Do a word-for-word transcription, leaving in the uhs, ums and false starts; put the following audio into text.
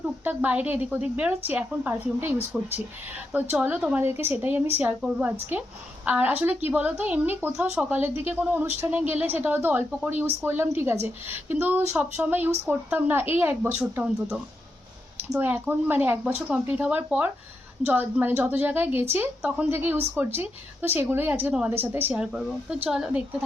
টুকটাক বাইরে এদিক ওদিক বেরোচ্ছি, এখন পারফিউমটা ইউজ করছি। তো চলো তোমাদেরকে সেটাই আমি শেয়ার করবো আজকে। আর আসলে কি বলো তো, এমনি কোথাও সকালের দিকে কোনো অনুষ্ঠানে গেলে সেটা হয়তো অল্প করে ইউজ করলাম ঠিক আছে, কিন্তু সব সময় ইউজ করতাম না এই এক বছরটা অন্তত। তো এখন মানে এক বছর কমপ্লিট হওয়ার পর মানে যত জায়গায় গেছি তখন থেকে ইউজ করছি, তো সেগুলোই আজকে তোমাদের সাথে শেয়ার করবো। তো চলো দেখতে থাকো।